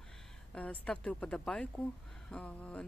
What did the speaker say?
Ставте вподобайку.